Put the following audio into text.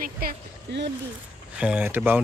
একটা নদী। হ্যাঁ, এটা।